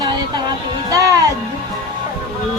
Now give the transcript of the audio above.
Ulit ang ating edad.